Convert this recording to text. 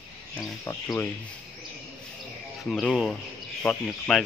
ហ្នឹងគាត់ជួយសម្រួលគាត់មានខ្មែរ។